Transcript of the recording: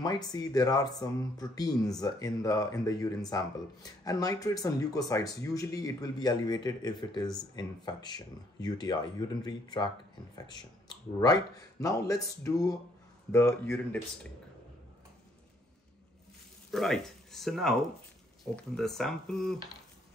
Might see there are some proteins in the urine sample, and nitrates and leukocytes, usually it will be elevated if it is infection, UTI, urinary tract infection. Right now let's do the urine dipstick. Right, so now open the sample.